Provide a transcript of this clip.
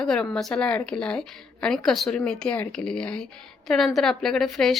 गरम मसाला ॲड केला आहे आणि कसुरी मेथी ॲड केलेली आहे. त्यानंतर आपल्याकडे फ्रेश.